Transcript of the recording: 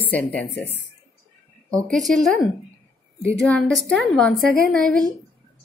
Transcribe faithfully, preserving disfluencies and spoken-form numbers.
Sentences. Okay children, did you understand? Once again I will.